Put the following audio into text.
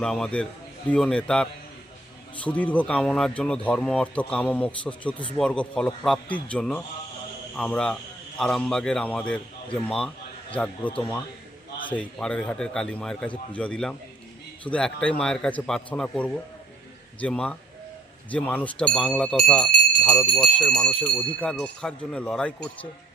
আমাদের প্রিয় নেতার সুদীর্ঘ কামনার জন্য, ধর্ম, অর্থ, কাম, মোক্ষ চতুষ্বর্গ ফলপ্রাপ্তির জন্য আমরা আরামবাগের আমাদের যে মা, জাগ্রত মা, সেই পাড়েরঘাটের কালী মায়ের কাছে পুজো দিলাম। শুধু একটাই মায়ের কাছে প্রার্থনা করব যে মা, যে মানুষটা বাংলা তথা ভারতবর্ষের মানুষের অধিকার রক্ষার জন্য লড়াই করছে।